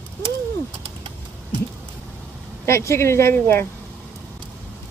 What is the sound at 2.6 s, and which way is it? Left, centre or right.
Speech, left.